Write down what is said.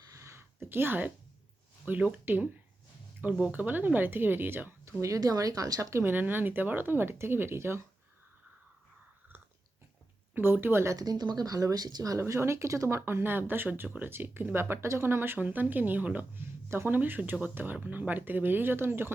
তো কী হয়, ওই লোকটি ওর বউকে বলে, তুমি বাড়ি থেকে বেরিয়ে যাও, তুমি যদি আমার এই কালসাপকে মেনে না নিতে পারো তুমি বাড়ির থেকে বেরিয়ে যাও। বউটি বলে, এতদিন তোমাকে ভালোবেসেছি, ভালোবেসে অনেক কিছু তোমার অন্যায় আবদার সহ্য করেছি, কিন্তু ব্যাপারটা যখন আমার সন্তানকে নিয়ে হলো তখন আমি সহ্য করতে পারবো না। বাড়ি থেকে বেরিয়ে যখন।